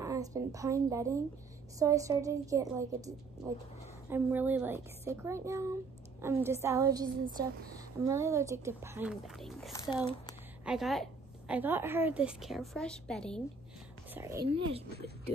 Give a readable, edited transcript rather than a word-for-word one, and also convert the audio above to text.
Aspen pine bedding. So I started to get like I'm really like sick right now. I'm just allergies and stuff. I'm really allergic to pine bedding. So I got her this Carefresh bedding. Sorry, I need to do